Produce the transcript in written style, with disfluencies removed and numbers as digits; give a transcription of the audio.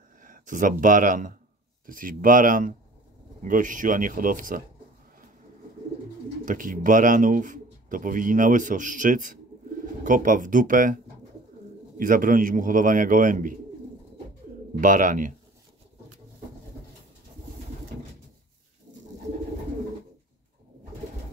Co za baran. To jesteś baran, gościu, a nie hodowca. Takich baranów to powinni na łyso szczyc, kopa w dupę i zabronić mu hodowania gołębi. Baranie.